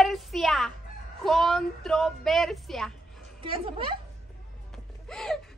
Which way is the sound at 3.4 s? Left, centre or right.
Centre.